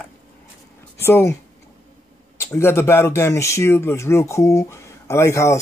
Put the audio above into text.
So we got the battle damage shield. Looks real cool. I like how